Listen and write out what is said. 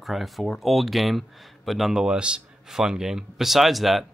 Cry 4. Old game, but nonetheless, fun game. Besides that,